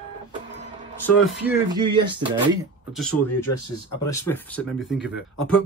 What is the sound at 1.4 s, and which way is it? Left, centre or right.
Speech, centre.